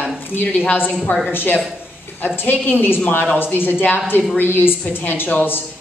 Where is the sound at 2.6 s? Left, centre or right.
Left.